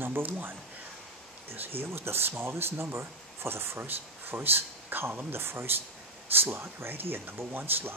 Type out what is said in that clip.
Number 1. This here was the smallest number for the first column, the first slot right here, number 1 slot.